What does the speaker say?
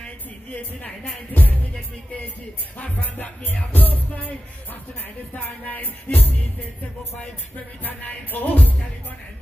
1989, 99, me get me KG. And from that me a plus 9. After 9, the star 9. This is 875, Perimeter 9. Oh, Caliber 9.